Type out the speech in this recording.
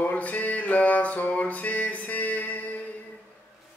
Sol, si, la, sol, si, si.